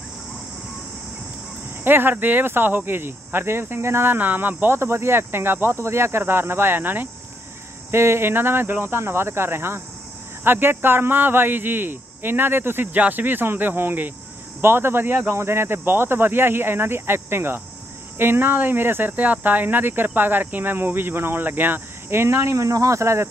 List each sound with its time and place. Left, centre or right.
1.9 s speech: right
4.7 s speech: right
7.9 s speech: right